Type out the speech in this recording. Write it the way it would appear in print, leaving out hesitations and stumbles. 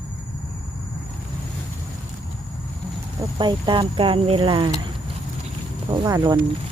ก็ไปตามกาลเวลา เพราะว่าหล่อน